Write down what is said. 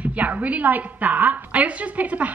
Yeah, I really like that. I also just picked up a